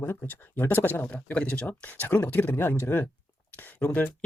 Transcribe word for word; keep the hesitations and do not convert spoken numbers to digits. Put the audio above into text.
그렇죠. 열다섯 가지가 나오더라. 여기까지 되셨죠? 자, 그런데 어떻게 되느냐, 이 문제를. 여러분들.